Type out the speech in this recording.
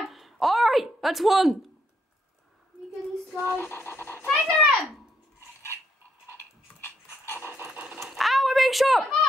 Alright, that's one. You get this guy. Taser him! Ow, I'm being shot!